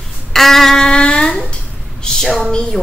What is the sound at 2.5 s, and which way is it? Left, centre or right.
Music, centre.